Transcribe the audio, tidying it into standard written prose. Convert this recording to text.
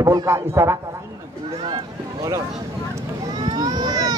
Ball का इशारा।